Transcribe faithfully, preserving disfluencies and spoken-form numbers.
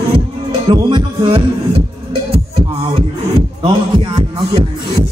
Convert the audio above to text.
หนูไม่ต้องเขิน เอา น้องขี้อายน้องขี้อาย